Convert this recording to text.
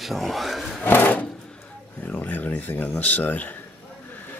So I don't have anything on this side.